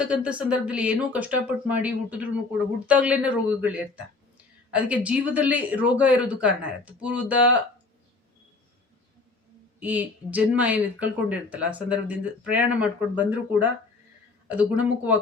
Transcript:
ತಕ್ಕಂಥ ಸಂದರ್ಭದಲ್ಲಿ ಏನೋ ಕಷ್ಟಪಟ್ಟು ಮಾಡಿ ಹುಟ್ಟಿದ್ರು ಕೂಡ ಹುಟ್ಟಿದಾಗ್ಲೇನೆ ರೋಗಗಳಿರ್ತವೆ. ಅದಕ್ಕೆ ಜೀವದಲ್ಲಿ ರೋಗ ಇರೋದು ಕಾರಣ ಇರುತ್ತೆ. ಪೂರ್ವದ ಈ ಜನ್ಮ ಏನಿದೆ ಕಳ್ಕೊಂಡಿರುತ್ತಲ್ಲ, ಆ ಸಂದರ್ಭದಿಂದ ಪ್ರಯಾಣ ಮಾಡ್ಕೊಂಡು ಬಂದರೂ ಕೂಡ ಅದು ಗುಣಮುಖವಾಗಿ.